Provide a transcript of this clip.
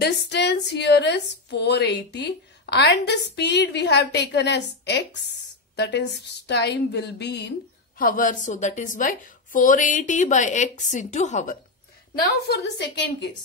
Distance here is 480 and the speed we have taken as x, that is time will be in hour. So that is why 480 by x into hour. Now for the second case.